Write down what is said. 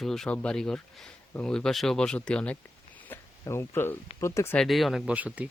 সব বাড়িঘর, এবং ওই পাশেও বসতি অনেক, এবং প্রত্যেক সাইডেই অনেক বসতি।